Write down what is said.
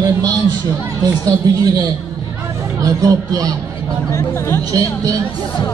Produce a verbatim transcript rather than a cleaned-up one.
Tre manche per stabilire la coppia vincente.